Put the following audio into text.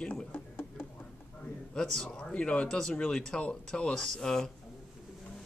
With. That's, you know, it doesn't really tell us.